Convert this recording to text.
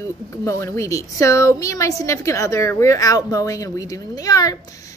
Mow and weed eat. So me and my significant other, we're out mowing and weeding in the yard.